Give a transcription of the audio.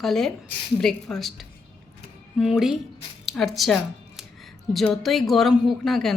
সকালের ব্রেকফাস্ট মুড়ি আর চা। যতই গরম হোক না কেন।